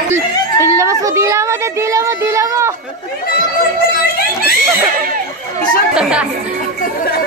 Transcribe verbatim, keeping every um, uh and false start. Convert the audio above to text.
Ilabas mo dila mo, dila mo, dila mo.